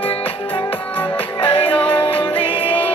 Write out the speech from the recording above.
I only